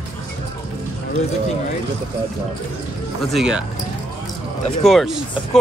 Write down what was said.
Really the king, right? You got the five jack. What's he got? Of course. Of course.